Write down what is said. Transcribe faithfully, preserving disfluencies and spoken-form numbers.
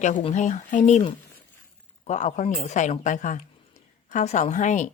จะหุงให้ให้นิ่ม ก็เอาข้าวเหนียวใส่ลงไปค่ะ ข้าวเสาให้